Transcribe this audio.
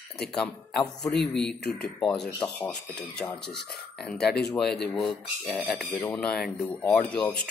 They come every week to deposit the hospital charges, and that is why they work at Verona and do odd jobs.